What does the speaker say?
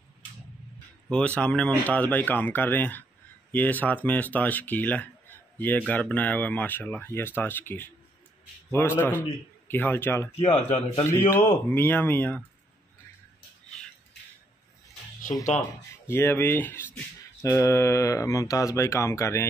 वो सामने मुमताज़ भाई काम कर रहे हैं। ये साथ में उस्ताद शकील है, ये घर बनाया हुआ है माशाल्लाह। ये उस्ताद शकील। वो उस्ताद जी की हाल चाल? की हाल चाल है? टल्ली हो मियाँ मियाँ सुल्तान। ये अभी मुमताज़ भाई काम कर रहे हैं।